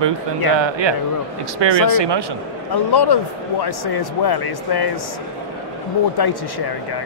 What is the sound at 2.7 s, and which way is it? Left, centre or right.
Speech, left.